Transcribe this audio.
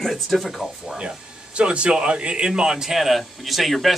It's difficult for them. Yeah. So in Montana, would you say your best